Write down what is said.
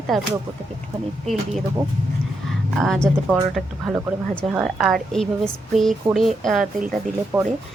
তারপর ওপর থেকে একটুখানি তেল দিয়ে দেবো, যাতে পরোটা একটু ভালো করে ভাজা হয়। আর এইভাবে স্প্রে করে তেলটা দিলে পরে।